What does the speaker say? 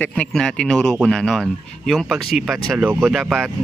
Technique na tinuro ko na nun. Yung pagsipat sa logo, dapat.